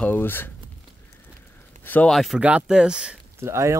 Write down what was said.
Hose. So I forgot this. It's an item.